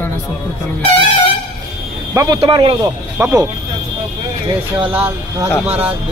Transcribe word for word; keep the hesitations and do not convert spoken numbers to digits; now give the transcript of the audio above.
બાપુ, તમારું ઓળખો બાપુ. જય સેવાલાલ રાજુ મહારાજ.